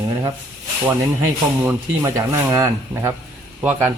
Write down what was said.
อนะครับเพราะว่าเน้นให้ข้อมูลที่มาจากหน้างานนะครับว่าการ